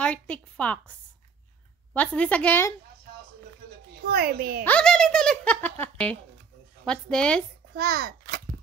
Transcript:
Arctic fox. What's this again? Polar bear. Ah, galing talaga. Okay. What's this? Club.